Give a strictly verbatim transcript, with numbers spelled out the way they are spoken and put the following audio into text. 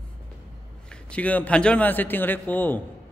지금 반절만 세팅을 했고.